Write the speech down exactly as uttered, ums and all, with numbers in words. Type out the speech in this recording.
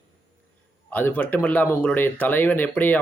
அது மட்டுமல்லாமல் உங்களுடைய தலைவன் எப்படி.